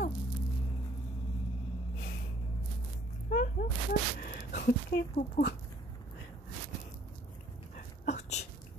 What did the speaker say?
Okay, poo poo. Ouch.